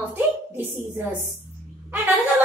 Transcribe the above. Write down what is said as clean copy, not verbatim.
Of the diseases. And another